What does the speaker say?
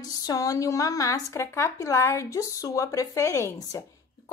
Adicione uma máscara capilar de sua preferência.